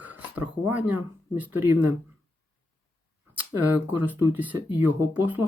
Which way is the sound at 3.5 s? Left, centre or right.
Centre.